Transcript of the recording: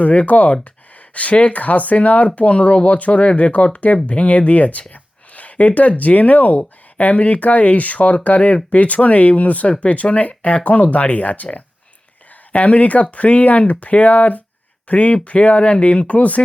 Record Sheikh হাসিনার 15 বছরের রেকর্ডকে ভেঙে দিয়েছে। এটা জেনেও আমেরিকা এই সরকারের পেছনে, ইউনূসের পেছনে এখনও দাঁড়িয়ে আছে। America free, fair and inclusive.